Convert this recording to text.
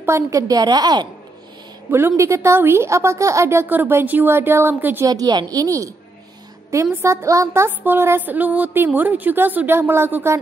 Depan kendaraan. Belum diketahui apakah ada korban jiwa dalam kejadian ini. Tim Satlantas Polres Luwu Timur juga sudah melakukan